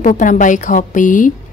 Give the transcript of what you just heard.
ពូក8ខ2។